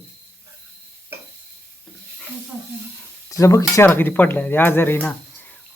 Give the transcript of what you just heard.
तिचा बघ चेहरा किती पडलाय, ते आजारी आहे ना.